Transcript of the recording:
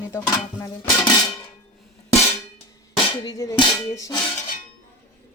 তখন আপনাদের ফ্রিজে রেখে দিয়েছি।